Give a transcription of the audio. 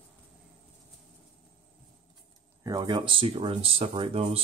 Here, I'll get out the secret red and separate those.